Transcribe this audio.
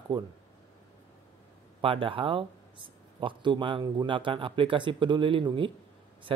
Akun. Padahal waktu menggunakan aplikasi Peduli Lindungi, saya